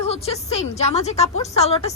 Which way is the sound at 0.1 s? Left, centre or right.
Centre.